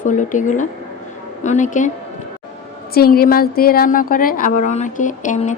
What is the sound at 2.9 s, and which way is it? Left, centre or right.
A woman's voice, left.